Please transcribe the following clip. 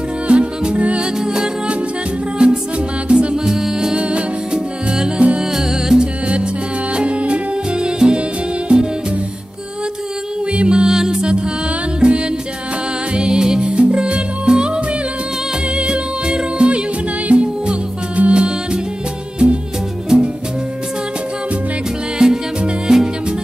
ราชบำเรอเธอรักฉันรักสมัครเสมอ เลอเลิศเชิดชัน เพื่อถึงวิมานสถานเรือนใจ เรือนหอวิไล ลอยรออยู่ในห่วงฝัน สรรคำแปลกๆจำแนกจำ